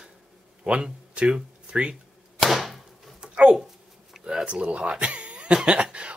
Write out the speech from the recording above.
1, 2, 3. Oh, that's a little hot.